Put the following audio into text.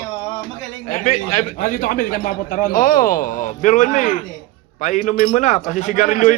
Oo, magaling. Eh, Ah, dito kami, di kami mapunta ron. Oo, oh, biruin mo eh. Painumin mo na, pasisigarilyohin.